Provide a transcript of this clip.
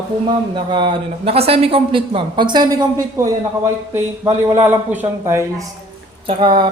Po ma'am, naka semi-complete ma'am. Pag semi-complete po, yan, naka white paint. Bali wala lang po siyang tiles. Tsaka